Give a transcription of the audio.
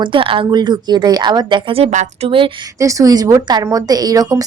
মধ্যে আঙুল ঢুকিয়ে দেয়। আবার দেখা যায় বাথরুমের যে সুইচ বোর্ড তার মধ্যে এইরকম।